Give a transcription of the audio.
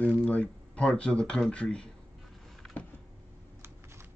like parts of the country.